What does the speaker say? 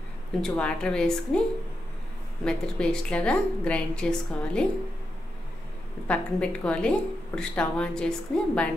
కొంచెం వాటర్ వేసుకుని మెత్తటి పేస్ట్ లాగా గ్రైండ్ చేసుకోవాలి. పక్కన పెట్టుకోవాలి. ఇప్పుడు స్టవ్ ఆన్ చేసుకుని.